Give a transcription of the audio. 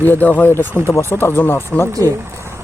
বিয়ে দেওয়া হয় এটা শুনতে পারছো, তার জন্য আসছো নাকি?